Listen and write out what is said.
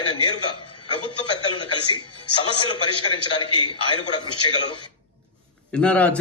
నేరుగా ప్రభుత్వ పెద్దలను కలిసి సమస్యలు పరిష్కరించడానికి ఆయన కూడా కృషి చేయగలరు. విన్నారా?